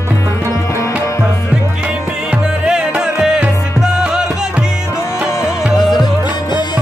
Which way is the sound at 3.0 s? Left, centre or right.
Centre.